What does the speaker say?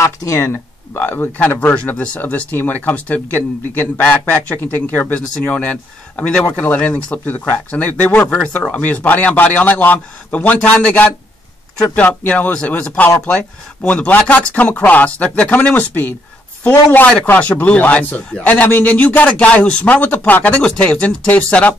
Locked in kind of version of this team when it comes to getting back checking, taking care of business in your own end. I mean, they weren't going to let anything slip through the cracks, and they were very thorough. I mean, it was body on body all night long. The one time they got tripped up, you know, it was a power play. But when the Blackhawks come across, they're coming in with speed, four wide across your blue line. And I mean, and you got a guy who's smart with the puck. I think it was Toews. Didn't Toews set up?